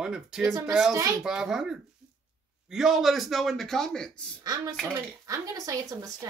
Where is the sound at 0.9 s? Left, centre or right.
Right.